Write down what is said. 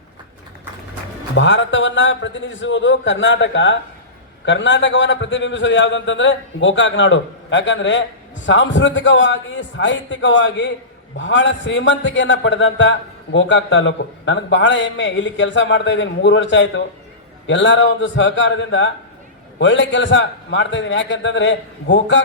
ಭಾರತವನ್ನ ಪ್ರತಿನಿಧಿಸುವುದು ಕರ್ನಾಟಕ, ಕರ್ನಾಟಕವನ್ನ ಪ್ರತಿಬಿಂಬಿಸುವುದು ಯಾವುದು ಅಂತಂದ್ರೆ ಗೋಕಾಕ್ ನಾಡು. ಯಾಕಂದ್ರೆ ಸಾಂಸ್ಕೃತಿಕವಾಗಿ, ಸಾಹಿತ್ಯಿಕವಾಗಿ ಬಹಳ ಶ್ರೀಮಂತಿಕೆಯನ್ನ ಪಡೆದಂತ ಗೋಕಾಕ್ ತಾಲೂಕು. ನನಗೆ ಬಹಳ ಹೆಮ್ಮೆ. ಇಲ್ಲಿ ಕೆಲಸ ಮಾಡ್ತಾ ಇದ್ದೀನಿ, 3 ವರ್ಷ ಆಯ್ತು. ಎಲ್ಲರ ಒಂದು ಸಹಕಾರದಿಂದ ಒಳ್ಳೆ ಕೆಲಸ ಮಾಡ್ತಾ ಇದ್ದೀನಿ. ಯಾಕೆಂತಂದ್ರೆ ಗೋಕಾಕ್.